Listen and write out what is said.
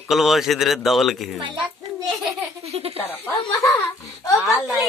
కుక్కలు పోసిద్రే దవలకి.